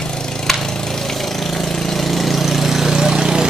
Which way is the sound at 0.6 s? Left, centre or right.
Centre.